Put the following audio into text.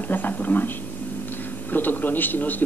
Lăsat urmași? Protocroniștii noștri.